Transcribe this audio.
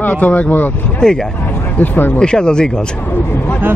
Hát, ha megmaradt. Igen. És megmaradt. És ez az igaz.